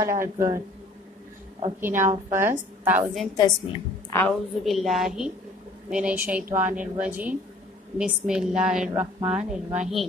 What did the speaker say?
Are good. Okay, now first 1000 Tasmiyah. A'udhu billahi minash shaitanir rajim. Bismillahir Rahmanir Rahim.